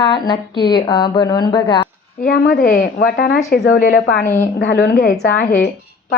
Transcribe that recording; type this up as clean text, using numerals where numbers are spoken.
नक्की बनवून बघा. यामध्ये वाटाणा शिजवलेलं पाणी घालून घ्यायचं आहे.